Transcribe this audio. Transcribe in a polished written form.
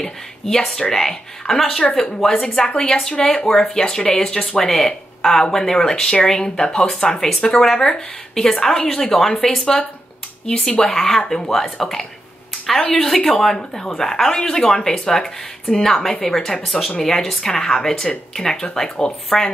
Yesterday. I'm not sure if it was exactly yesterday or if yesterday is just when they were like sharing the posts on Facebook or whatever, because I don't usually go on Facebook. You see what happened was, okay. I don't usually go on, what the hell is that? I don't usually go on Facebook. It's not my favorite type of social media. I just kind of have it to connect with like old friends.